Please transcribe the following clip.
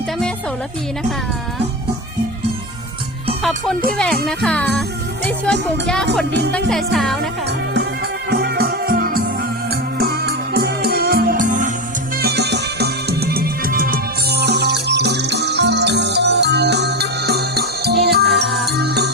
เจ้าแม่โสระพีนะคะ ขอบคุณพี่แหวงนะคะ ได้ช่วยปลูกหญ้าขนดินตั้งแต่เช้านะคะ นี่นะคะ